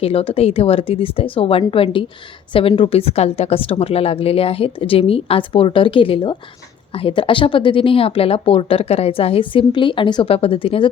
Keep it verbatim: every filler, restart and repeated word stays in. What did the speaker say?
केलं होतं ते इथे वरती दिसतंय. So one twenty seven rupees काल त्या कस्टमरला लागलेले आहेत, जे मी आज पोर्टर केलेलं आहे. तर अशा पद्धतीने हे आपल्याला पोर्टर करायचं आहे सिम्पली आणि सोप्या पद्धतीने. जर.